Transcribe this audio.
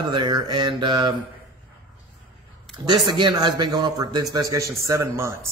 Of there. And this, again, has been going on for this investigation 7 months.